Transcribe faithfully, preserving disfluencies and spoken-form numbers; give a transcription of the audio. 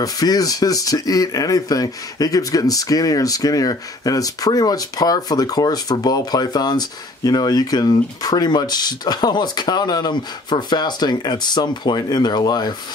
Refuses to eat anything. He keeps getting skinnier and skinnier, and it's pretty much par for the course for ball pythons. You know, you can pretty much almost count on them for fasting at some point in their life.